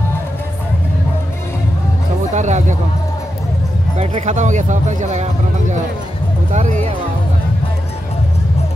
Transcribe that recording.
सब उतार रहा है, देखो बैटरी खत्म हो गया, सब अपने चला गया अपना अपना जगह उतार रही है। वाह।